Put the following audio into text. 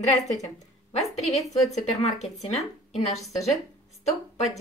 Здравствуйте! Вас приветствует супермаркет семян и наш сюжет «Стоп.